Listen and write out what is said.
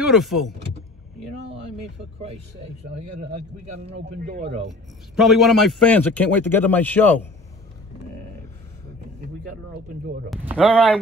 Beautiful. You know, I mean, for Christ's sakes, we got an open door, though. It's probably one of my fans. I can't wait to get to my show. We got an open door, though. All right.